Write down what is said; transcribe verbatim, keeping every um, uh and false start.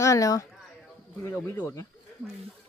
อันแล้ว ที่เป็นอมวิโดดไง อืม